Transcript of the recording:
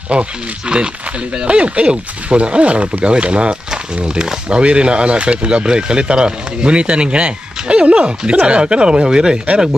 Oh. Ayaw, ayaw. Ko na ay ara pagawid ana. Hindi. Hawiri na ana kay tugabre kalitara. Gunita ning kanay. Ayaw na. Kana ra may hawiri. Ay rag.